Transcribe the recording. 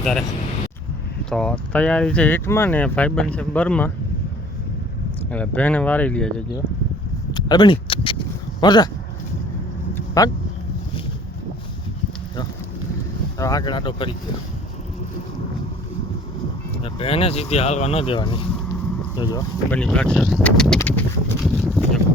ત્યારે તો તૈયારી છે હીટમાં ને ભાઈબંધ છે બરમાં, એટલે ભેને વારી લે જજો. અરે બની મરજા ભાગ. જો, હવે આગળ આડો કરી ગયો, એટલે ભેને સીધી હાલવા ન દેવાની. જોજો, બની ભાગશે.